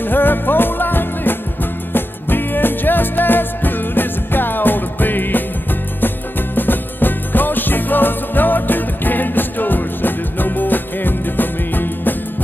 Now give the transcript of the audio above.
Her politely, being just as good as a guy ought to be. 'Cause she closed the door to the candy store, said there's no more candy for me.